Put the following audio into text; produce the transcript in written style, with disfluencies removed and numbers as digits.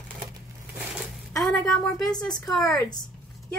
And I got more business cards!